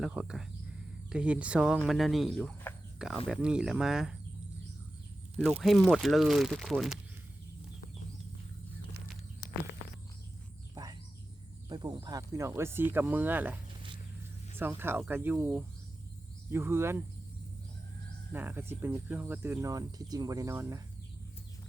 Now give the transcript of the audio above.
แล้วข้อยก็เห็นซองมันแนวนี้อยู่ ก็เอาแบบนี้แหละมา ลกให้หมดเลยทุกคน ไป ไปปลูกผักพี่น้อง เอื้อยซีกับเมือแหละ สองเฒ่าก็อยู่เฮือน หน้าก็สิเป็นคือเฮาก็ตื่นนอน ที่จริงบ่ได้นอนนะ